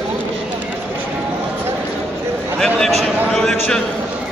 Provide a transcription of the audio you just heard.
Red action, blue action.